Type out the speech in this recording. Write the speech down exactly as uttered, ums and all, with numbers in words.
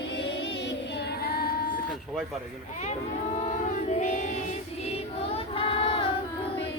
দেখেন সবাই পারে, এই জন্য। কোথাও।